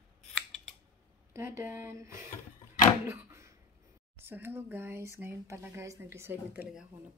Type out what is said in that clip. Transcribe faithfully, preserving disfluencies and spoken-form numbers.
Dadan! Hello! So, hello guys. Ngayon pala guys, nag-decide na talaga ako na